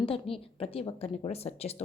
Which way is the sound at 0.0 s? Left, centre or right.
Left.